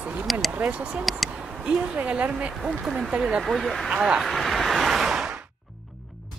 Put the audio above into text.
Seguirme en las redes sociales y regalarme un comentario de apoyo abajo.